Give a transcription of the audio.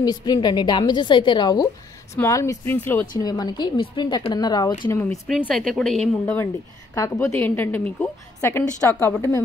Misprint అండి, damages అయితే రావు. Small మిస్ప్రింట్స్లో వచ్చినవి మనకి. మిస్ప్రింట్ ఎక్కడన్నా రావచ్చునేమో, మిస్ప్రింట్స్ అయితే కూడా ఏమి ఉండవండి. కాకపోతే ఏంటంటే మీకు సెకండ్ స్టాక్ కాబట్టి మేము.